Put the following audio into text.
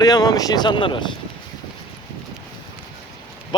Arayamamış insanlar var.